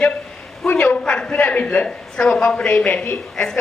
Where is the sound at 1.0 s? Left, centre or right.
Centre.